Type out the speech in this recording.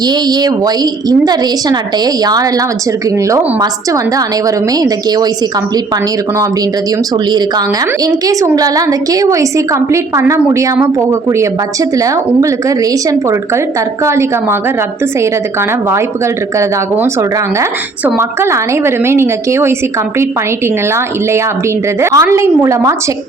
AAY இந்த ration அட்டையை யாரெல்லாம் வச்சுருக்கீங்களோ மஸ்ட் வந்து அனைவருமே இந்த கேஒய்சி கம்ப்ளீட் பண்ணியிருக்கணும் அப்படின்றதையும் சொல்லியிருக்காங்க. இன்கேஸ் உங்களால் அந்த கேஒய்சி கம்ப்ளீட் பண்ண முடியாமல் போகக்கூடிய பட்சத்தில் உங்களுக்கு ரேஷன் பொருட்கள் தற்காலிகமாக ரத்து செய்கிறதுக்கான வாய்ப்புகள் இருக்கிறதாகவும் சொல்கிறாங்க. ஸோ மக்கள் அனைவருமே நீங்கள் கேஒய்சி கம்ப்ளீட் பண்ணிட்டீங்களா இல்லையா அப்படின்றது ஆன்லைன் மூலமாக செக்.